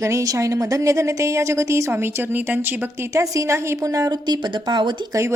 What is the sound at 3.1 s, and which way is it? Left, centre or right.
Speech, right.